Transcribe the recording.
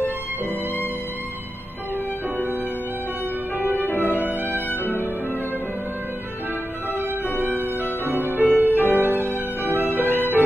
(no speech)